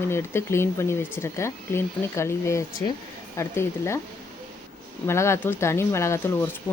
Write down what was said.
மீன் எடுத்து க்ளீன் பண்ணி வச்சுருக்கேன். க்ளீன் பண்ணி கழுவி வச்சு அடுத்து இதில் மிளகாத்தூள், தனி மிளகாத்தூள் ஒரு ஸ்பூன்.